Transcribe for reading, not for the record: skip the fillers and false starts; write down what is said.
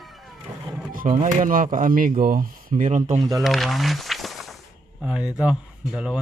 So ngayon mga kaamigo, meron tong dalawang ito, dalawang.